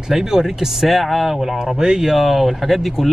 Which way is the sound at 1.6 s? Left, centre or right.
Right.